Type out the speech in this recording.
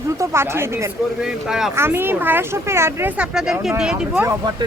দ্রুত পাঠিয়ে দিবেন। করবেন তাই আফসোস করবেন। আমি ভাইয়ার শপের অ্যাড্রেস আপনাদেরকে দিয়ে দিব। অফারটা।